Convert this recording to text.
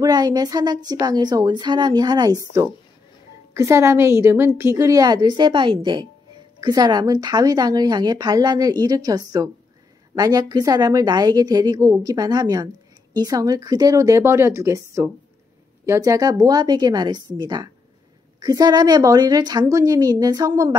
에브라임의 산악지방에서 온 사람이 하나 있소. 그 사람의 이름은 비그리의 아들 세바인데 그 사람은 다윗 왕을 향해 반란을 일으켰소. 만약 그 사람을 나에게 데리고 오기만 하면 이 성을 그대로 내버려 두겠소. 여자가 모압에게 말했습니다. 그 사람의 머리를 장군님이 있는 성문